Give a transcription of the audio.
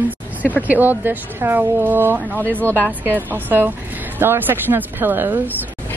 Super cute little dish towel and all these little baskets. Also, dollar section has pillows.